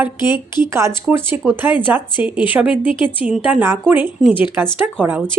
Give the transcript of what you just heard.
আর কে কী কাজ করছে, কোথায় যাচ্ছে, এসবের দিকে চিন্তা না করে নিজের কাজটা করা উচিত।